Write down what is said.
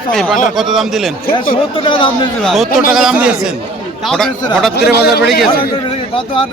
এই পানটার কত দাম দিলেন? 70 টাকা দাম দিয়েছে ভাই। 70 টাকা দাম দিয়েছেন। হঠাৎ করে বাজার বেড়ে গেছে। গত।